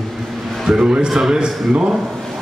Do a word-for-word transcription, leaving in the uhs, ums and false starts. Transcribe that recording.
Pero esta vez no.